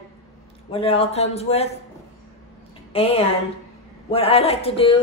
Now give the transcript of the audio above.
What it all comes with. And what I like to do